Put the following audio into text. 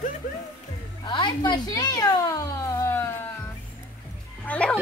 Ay, Pachillo.